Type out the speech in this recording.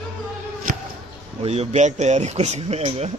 हो, यो ब्याग त यार कसको ब्याग हो?